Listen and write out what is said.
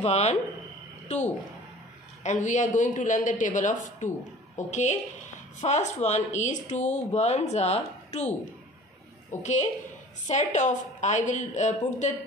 1, 2, and we are going to learn the table of 2. Okay, first one is 2 ones are 2. Okay, set of, I will put the